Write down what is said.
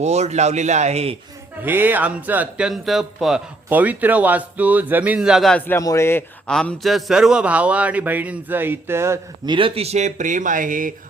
Board लावलेला आहे. हे आमचं अत्यंत पवित्र वास्तू, जमीन जागा असल्यामुळे आमचं सर्व भावा आणि बहिणींचं इथं निरतिशय प्रेम आहे.